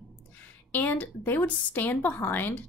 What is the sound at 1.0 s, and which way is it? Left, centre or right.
Speech, left.